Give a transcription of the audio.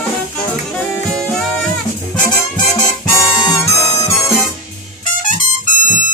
(no speech)